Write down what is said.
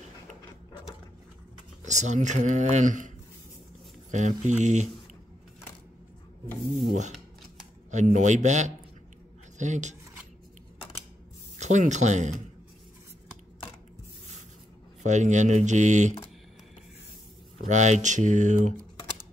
Sunkern, Vampy, ooh, a Noibat, I think. Klinklang, Fighting Energy, Raichu.